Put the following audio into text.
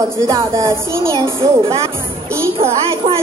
指导的7年15班，以可爱快。